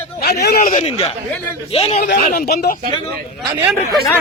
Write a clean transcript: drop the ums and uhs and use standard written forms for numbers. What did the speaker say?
ನಾನು ಏನ್ ಹೇಳ್ದೆ ನಿನ್ಗೆ? ಏನ್ ಹೇಳ್ದೆ ನಾನು ಬಂದು? ನಾನು ಏನ್ ರಿಕ್ವೆಸ್ಟ್?